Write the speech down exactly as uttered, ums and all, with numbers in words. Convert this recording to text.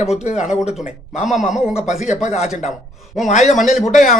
பொத்து அணை கொண்டு துணை. மாமா மாமா உங்க பசி எப்போ ஆச்சண்டாகும்? உன் வாயில மண்ணில் போட்டால்.